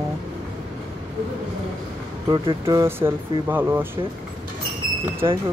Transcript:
রোটেটটা selfie ভালো আসে। তো যাই হোক।